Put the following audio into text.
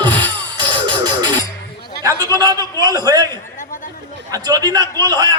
এতক্ষণ হয়তো গোল হয়ে গেছে, আর যদি না গোল হয়।